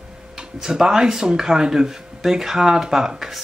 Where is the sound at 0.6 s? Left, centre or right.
Centre.